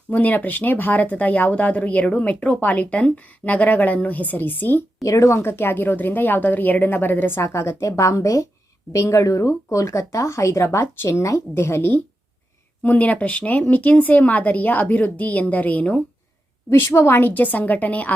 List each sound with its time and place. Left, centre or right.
0.1 s speech: left
5.0 s speech: left
5.4 s a woman's voice: left
12.8 s speech: left
16.7 s speech: left